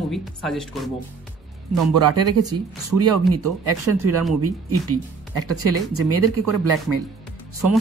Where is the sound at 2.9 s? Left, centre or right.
Right.